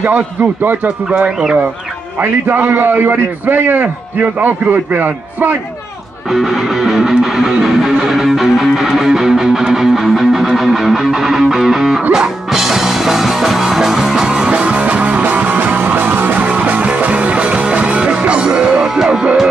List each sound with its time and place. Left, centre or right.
2.4 s a man's voice: right
6.3 s music: centre